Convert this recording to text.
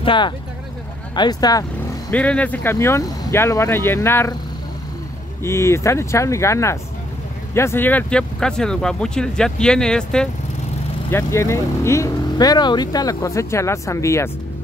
Está, ahí está. Miren ese camión, ya lo van a llenar y están echando ganas. Ya se llega el tiempo casi de los guamúchiles, ya tiene este, ya tiene, pero ahorita la cosecha de las sandías.